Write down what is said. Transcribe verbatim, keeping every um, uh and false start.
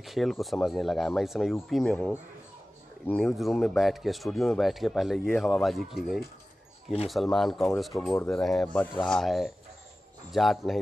खेल को समझने लगा है। मैं इस समय यूपी में हूँ, न्यूज़ रूम में बैठ के, स्टूडियो में बैठ के पहले ये हवाबाजी की गई कि मुसलमान कांग्रेस को वोट दे रहे हैं, बट रहा है, जाट नहीं।